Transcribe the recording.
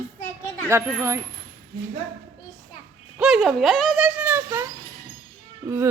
গাটু ভাই কই যাবি? এই, এই, যাস না রাস্তায়।